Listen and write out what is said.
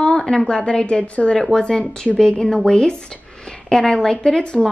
And I'm glad that I did so that it wasn't too big in the waist. And I like that it's long.